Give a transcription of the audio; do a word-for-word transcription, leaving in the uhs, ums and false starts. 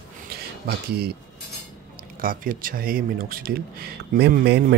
बाकी काफ़ी अच्छा है ये मिनोक्सिडिल। मैं मेन।